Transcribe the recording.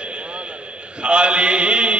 خالی۔